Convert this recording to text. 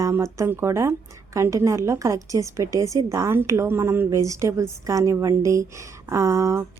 మొత్తం కూడా కంటైనర్లో కలెక్ట్ చేసి పెట్టేసి దాంట్లో మనం వెజిటేబుల్స్ కానివ్వండి.